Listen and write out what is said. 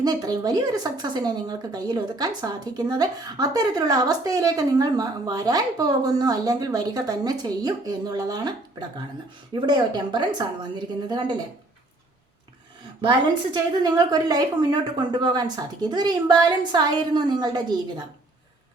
ഇത്രയും വലിയൊരു സക്സസിനെ നിങ്ങൾക്ക് കയ്യിൽ ഒതുക്കാൻ സാധിക്കുന്നത്. അത്തരത്തിലുള്ള അവസ്ഥയിലേക്ക് നിങ്ങൾ വരാൻ പോകുന്നു, അല്ലെങ്കിൽ വരിക തന്നെ ചെയ്യും എന്നുള്ളതാണ് ഇവിടെ കാണുന്നത്. ഇവിടെയോ ടെമ്പറൻസ് ആണ് വന്നിരിക്കുന്നത്, കണ്ടില്ലേ? ബാലൻസ് ചെയ്ത് നിങ്ങൾക്കൊരു ലൈഫ് മുന്നോട്ട് കൊണ്ടുപോകാൻ സാധിക്കും. ഇതൊരു ഇംബാലൻസ് ആയിരുന്നു നിങ്ങളുടെ ജീവിതം.